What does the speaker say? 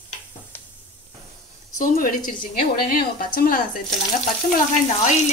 சோம்பு வெடிச்சிருச்சுங்க. உடனே நம்ம பச்சை மிளகாய் சேர்த்துலாங்க. பச்சை மிளகாய் இந்த ஆயில்.